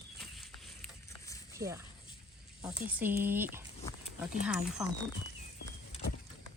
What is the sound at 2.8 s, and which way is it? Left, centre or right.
Speech, centre.